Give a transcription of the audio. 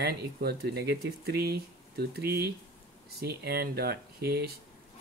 N equal to negative 3 to 3 Cn dot H.